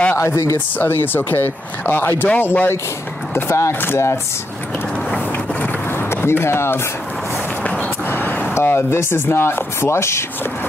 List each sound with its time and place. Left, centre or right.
0.1 s speech: left
0.7 s speech: left
3.3 s speech: left
5.9 s a sound: left
8.1 s a sound: left
8.5 s speech: left